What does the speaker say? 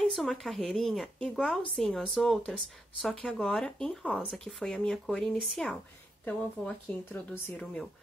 Mais uma carreirinha igualzinho às outras, só que agora em rosa, que foi a minha cor inicial. Então, eu vou aqui introduzir o meu